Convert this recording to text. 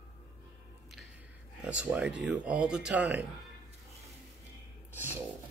That's what I do all the time. So.